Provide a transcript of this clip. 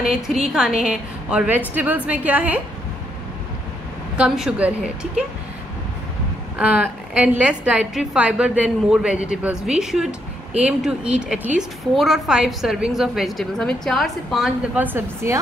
3 खाने हैं। और वेजिटेबल्स में क्या है, कम शुगर है, ठीक है। And less dietary fibre than more vegetables. We should aim to eat at least 4 or 5 servings of vegetables. हमें 4 से 5 दफ़ा सब्जियां।